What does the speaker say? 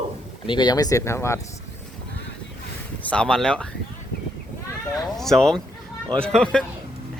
อันนี้ก็ยังไม่เสร็จนะครับวาด3 วันแล้ว สองโอ้